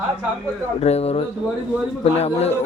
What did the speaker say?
Driver. പിന്നെ നമ്മൾ.